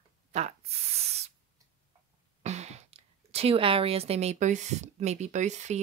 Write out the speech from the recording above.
That's two areas. They may be both for you.